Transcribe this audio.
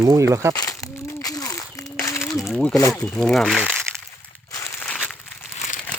หมูอีกแล้วครับ หมูหนึ่งพี่น้อง โอ้ยกำลังตูมงามๆเลย